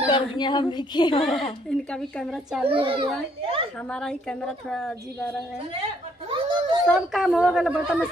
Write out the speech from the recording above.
कर दिया हम भी कैमरा। इनका भी कैमरा चालू हो गया, हमारा ही कैमरा थोड़ा अजीब आ रहा है। सब काम हो गया, बर्तन।